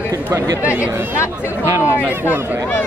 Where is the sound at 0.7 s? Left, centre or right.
Left.